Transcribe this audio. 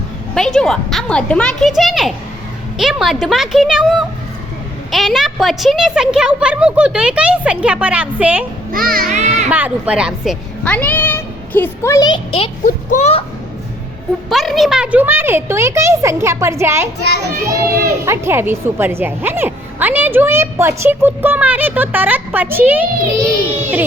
ભાઈ જુઓ, આ મધમાખી છે ને, એ મધમાખીને હું એના પછીની સંખ્યા ઉપર મૂકું તો એ કઈ સંખ્યા પર આવશે? 12 ઉપર આવશે. અને ખિસકોલી એક કૂદકો ઉપરની બાજુ મારે તો એ કઈ સંખ્યા પર જાય? 28 ઉપર જાય, હે ને? અને જો એ પછી કૂદકો મારે તો તરત પછી?